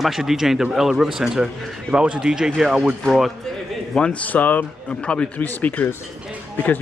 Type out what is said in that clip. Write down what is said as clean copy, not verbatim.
I'm actually DJing at the LA Rivercenter. If I was to DJ here, I would brought one sub and probably three speakers, because